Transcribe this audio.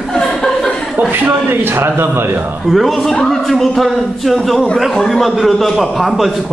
꼭 필요한 얘기 잘한단 말이야. 외워서 부를지 못하는 지언정은 왜 거기만 들여다봐 반반씩.